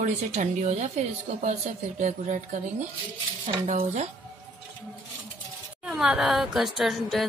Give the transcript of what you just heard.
थोड़ी सी ठंडी हो जाए, फिर इसके ऊपर से फिर डेकोरेट करेंगे, ठंडा हो जाए। हमारा कस्टर्ड।